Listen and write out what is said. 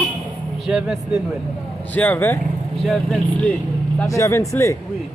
Gervinsley Noël. Gervais? Gervinsley. Gervinsley? Wi.